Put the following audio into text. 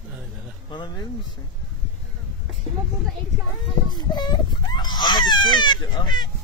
Aynen. Bana verir misin? Ama burada ekler falan var. Ama bir şey yok ki. Al.